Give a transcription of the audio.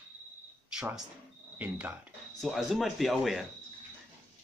Trust in God. So as you might be aware,